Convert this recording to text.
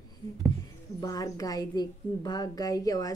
बाहर गाय की आवाज़।